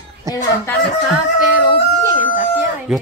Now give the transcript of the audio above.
En la tarde estaba pero bien entapiada. Yo